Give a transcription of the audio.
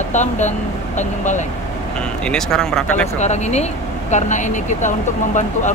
Batam dan Tanjung Balai. Ini sekarang berangkatnya Kalau sekarang ini, karena ini kita untuk membantu.